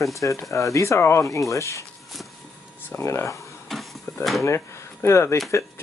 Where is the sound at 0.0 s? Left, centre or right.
Left.